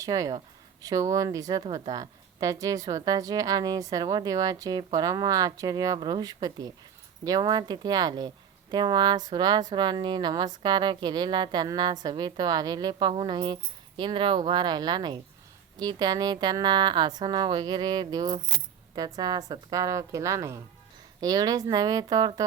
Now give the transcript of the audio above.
शोभून दिसत होता. त्याचे स्वतःचे आणि सर्व देवांचे परम आचार्य बृहस्पती जेव्हा तेथे आले, तेव्हा सुरासुरांनी नमस्कार केलेला त्यांना सभेत आलेले पाहूनही इंद्र उभा राहिला नाही की त्याने त्यांना आसन वगैरे देऊन त्याचा सत्कार केला नाही. एवढेच नव्हे तर तो.